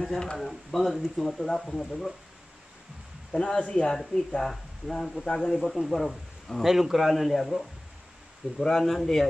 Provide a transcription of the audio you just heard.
Siya bangag dito nga tulapos nga to, bro. Kana siya dapita na ang putagan ni botong barog. Oh. Nay lungkuranan diya, bro. Lungkuranan diya.